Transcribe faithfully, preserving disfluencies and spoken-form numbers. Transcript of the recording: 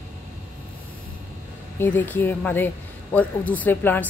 ये देखिए हमारे और दूसरे प्लांट्स।